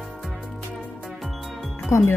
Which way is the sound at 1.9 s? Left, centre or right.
Left.